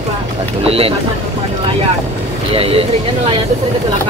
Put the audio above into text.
Batu Lilin. Para nelayan. Iya. Seringnya nelayan itu sering kecelakaan.